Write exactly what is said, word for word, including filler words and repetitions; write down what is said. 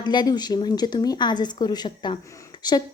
आदल्या दिवशी म्हणजे तुम्ही आजच करू शकता. शक्य.